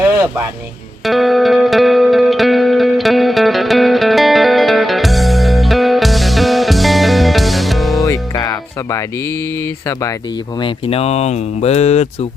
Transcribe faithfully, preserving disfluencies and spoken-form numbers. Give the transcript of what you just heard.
อบาทนี้ โอ้ยกราบสบายดีสบายดีพ่อแม่พี่น้องเบิดสุ